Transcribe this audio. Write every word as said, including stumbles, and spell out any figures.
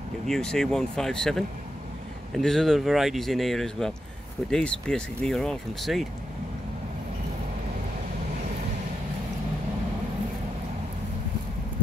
U C one five seven, and there's other varieties in here as well, but these basically are all from seed.